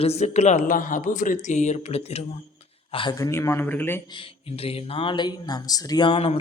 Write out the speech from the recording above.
ரிசுக்கில் அல்லாஹ் அபிவிருத்தியை ஏற்படுத்திடுவான். ஆக கண்ணியமானவர்களே, இன்றைய நாளை நாம் சரியான